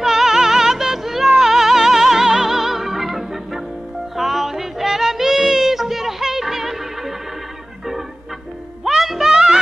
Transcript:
Father's love, how his enemies did hate him. One by